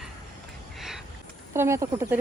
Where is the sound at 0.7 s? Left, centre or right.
Centre.